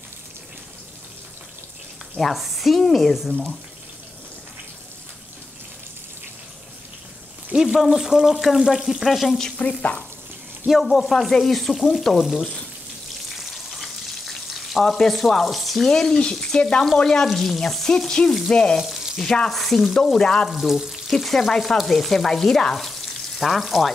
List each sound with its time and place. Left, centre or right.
2.1 s stir: centre
7.5 s speech: centre
7.8 s stir: centre
9.6 s frying: left
10.7 s stir: centre
13.4 s frying: centre
15.9 s frying: centre
18.8 s frying: centre
19.5 s stir: centre
20.4 s frying: centre
21.1 s stir: centre